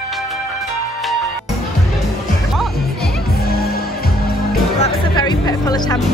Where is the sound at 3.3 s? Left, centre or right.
Left.